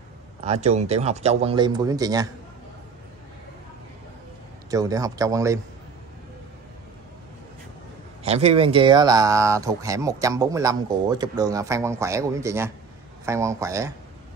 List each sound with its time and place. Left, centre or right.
0.5 s speech: centre
4.6 s speech: centre
8.2 s speech: centre